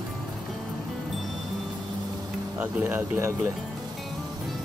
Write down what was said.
Ugly, ugly, ugly.